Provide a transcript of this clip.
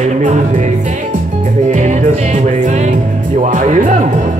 Music, getting in the swing. You are in the mood.